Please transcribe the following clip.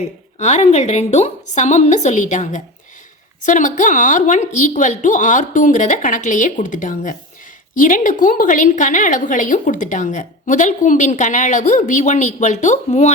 ஆரங்கள் ரெண்டும் சமம்னு சொல்லிட்டாங்க. ஸோ நமக்கு R1 equal to R2ங்கிறத கணக்கிலேயே கொடுத்துட்டாங்க. இரண்டு கூம்புகளின் கன அளவுகளையும் கொடுத்துட்டாங்க. முதல் கூம்பின் கன அளவு V1 equal to